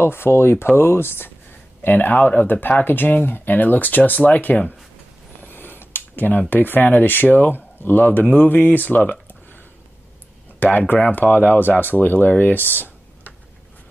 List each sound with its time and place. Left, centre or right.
0.0 s speech: left
5.4 s a sound: left
6.5 s speech: left
10.6 s speech: left